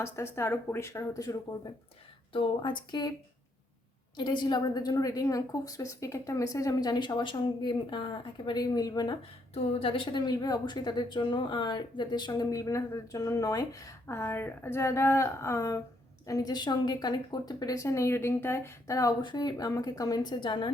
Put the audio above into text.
আস্তে আস্তে আরও পরিষ্কার হতে শুরু করবে। তো আজকে এটাই ছিল আপনাদের জন্য রিডিং। খুব স্পেসিফিক একটা মেসেজ, আমি জানি সবার সঙ্গে একেবারেই মিলবে না। তো যাদের সাথে মিলবে অবশ্যই তাদের জন্য, আর যাদের সঙ্গে মিলবে না তাদের জন্য নয়। আর যারা নিজের সঙ্গে কানেক্ট করতে পেরেছেন এই রিডিংটায়, তারা অবশ্যই আমাকে কমেন্টসে জানান।